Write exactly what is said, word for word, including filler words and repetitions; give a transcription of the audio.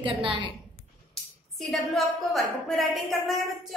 करना है। C W आपको वर्कबुक में राइटिंग करना है बच्चों।